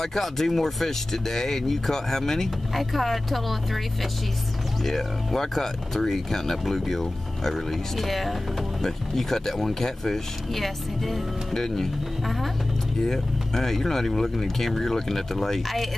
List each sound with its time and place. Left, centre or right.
0.0 s speech: centre
2.7 s speech: centre
4.8 s speech: centre
11.5 s speech: centre
13.0 s speech: centre